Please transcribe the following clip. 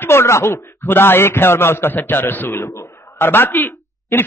बोल रहा हूं, खुदा एक है और मैं उसका सच्चा रसूल हूं। और बाकी।